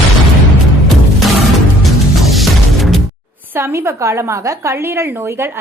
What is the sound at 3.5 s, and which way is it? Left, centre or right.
A woman's voice, right.